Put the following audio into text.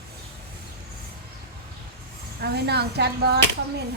เอาให้น้องชัดบอสคอมเมนต์